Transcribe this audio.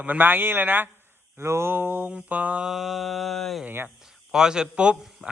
มันมางี้เลยนะ ลงไป อย่างเงี้ย พอเสร็จปุ๊บ